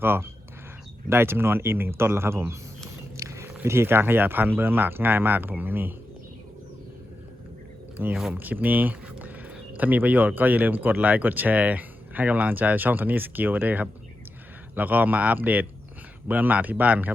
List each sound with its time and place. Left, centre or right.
0.0 s speech: right
8.0 s speech: right